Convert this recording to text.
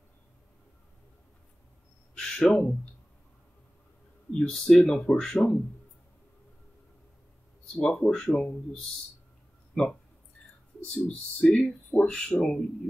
chão e o C não for chão, se o A for chão e o C, não, se o C for chão e